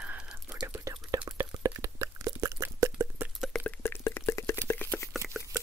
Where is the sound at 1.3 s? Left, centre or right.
Right.